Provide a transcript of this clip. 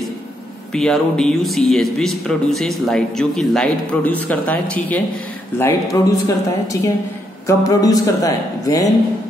PRODUCES, which produces light, जो कि light produce करता है, ठीक है, लाइट प्रोड्यूस करता है, ठीक है। कब प्रोड्यूस करता है? व्हेन